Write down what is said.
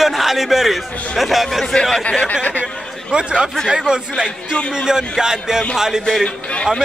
Halle Berrys. That's how I can say. Go to Africa, you're gonna see like 2 million goddamn Halle Berrys.